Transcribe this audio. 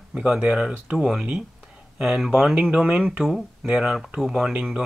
because there are two only, and bonding domain 2, there are two bonding